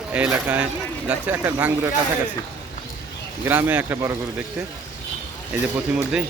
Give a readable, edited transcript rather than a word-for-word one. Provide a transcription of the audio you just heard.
এই এলাকায় যাচ্ছে একটা ভাঙ্গুড়ার কাছাকাছি গ্রামে একটা বড় গরু দেখতে। এই যে পথিমধ্যেই।